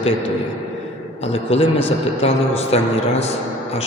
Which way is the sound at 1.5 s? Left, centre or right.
Left.